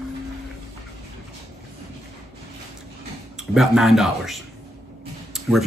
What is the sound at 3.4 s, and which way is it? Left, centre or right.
Speech, centre.